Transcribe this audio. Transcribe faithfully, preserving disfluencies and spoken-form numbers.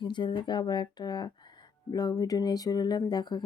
Channel থেকে আবার একটা ব্লগ ভিডিও নিয়ে চলে এলাম। দেখো।